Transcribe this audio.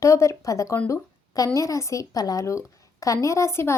October 11 కన్యరాశి ఫలాలు. కన్యరాశి.